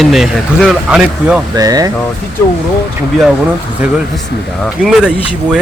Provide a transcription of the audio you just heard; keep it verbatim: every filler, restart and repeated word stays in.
네. 네, 도색을 안 했고요. 네. 어, 뒤쪽으로 정비하고는 도색을 했습니다. 육 미터 이십오에.